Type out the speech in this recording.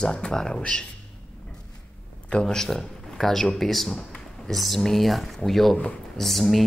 Zatvara uši. To je ono što kaže u pismu. Zmija u Jobu. Zmija.